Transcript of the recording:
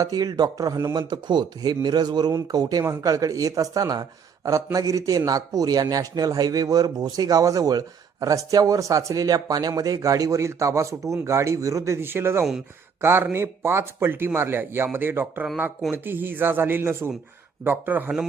Doctor Hanumant Khot हे मिरजवरून कवठे महांकाळकडे येत असताना रत्नागिरी ते नागपूर या नॅशनल हायवेवर भोसे गावाजवळ रस्त्यावर साचलेल्या पाण्यामध्ये गाडीवरील ताबा सुटून गाडी विरुद्ध दिशेला जाऊन कारने 5 पलटी मारल्या. यामध्ये डॉक्टरांना कोणतीही इजा झालेली नसून डॉक्टर हनुमंत.